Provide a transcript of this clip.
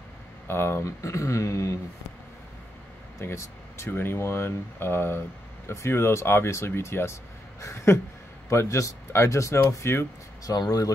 I think it's 2NE1. A few of those, obviously BTS. But I just know a few, so I'm really looking.